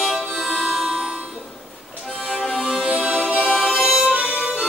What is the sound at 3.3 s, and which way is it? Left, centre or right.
Music, centre.